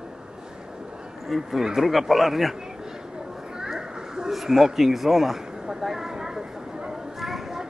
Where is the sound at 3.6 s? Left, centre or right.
Centre.